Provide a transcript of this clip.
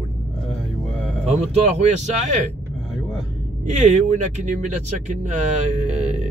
Aywa. Tfehmeḍ tura, xuya Saɛid? Aywa. Ih, win akken imi la ttaken.